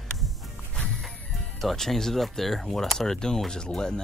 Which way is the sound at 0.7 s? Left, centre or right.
Centre.